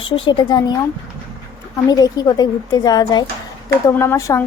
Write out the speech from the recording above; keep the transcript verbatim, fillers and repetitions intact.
সেটা জানিও। আমি দেখি কোথায় ঘুরতে যাওয়া যায়। তো তোমরা আমার সঙ্গে।